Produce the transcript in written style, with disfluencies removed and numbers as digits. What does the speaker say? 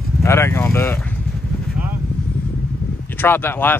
That ain't gonna do it. Huh? You tried that last.